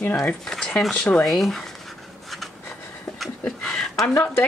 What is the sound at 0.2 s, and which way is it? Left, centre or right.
Speech, centre.